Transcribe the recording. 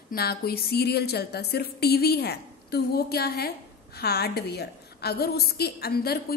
ना कोई सीरियल चलता, सिर्फ टीवी है, तो वो क्या है? हार्डवेयर। अगर उसके अंदर कोई